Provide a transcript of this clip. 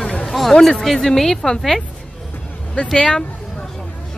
Und das Resümee vom Fest bisher?